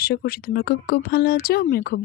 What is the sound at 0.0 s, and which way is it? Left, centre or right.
Speech, left.